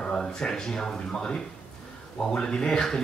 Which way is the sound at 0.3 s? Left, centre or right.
Centre.